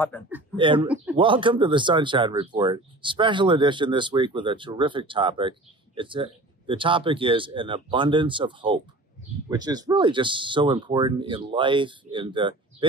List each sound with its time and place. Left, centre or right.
0.1 s speech: centre
0.6 s speech: centre